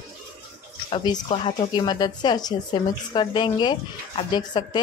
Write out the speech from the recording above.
अभी इसको हाथों की मदद से अच्छे से मिक्स कर देंगे। आप देख सकते हैं।